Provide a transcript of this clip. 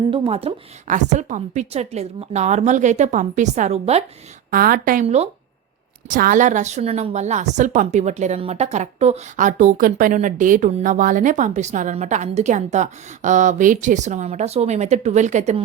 మాత్రం అస్సలు పంపించట్లేదు. నార్మల్గా అయితే పంపిస్తారు, బట్ ఆ టైంలో చాలా రష్ ఉండడం వల్ల అస్సలు పంపివ్వట్లేరు అనమాట. కరెక్ట్ ఆ టోకెన్ పైన ఉన్న డేట్ ఉన్న వాళ్ళనే పంపిస్తున్నారు అనమాట. అందుకే అంత వెయిట్ చేస్తున్నాం అనమాట. సో మేమైతే 12కి అయితే.